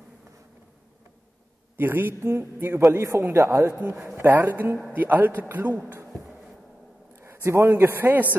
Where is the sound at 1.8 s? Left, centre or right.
Right.